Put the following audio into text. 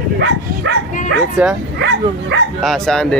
Necha? Ha, sandi.